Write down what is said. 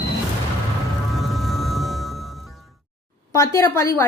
பத்திரப்பதிவு.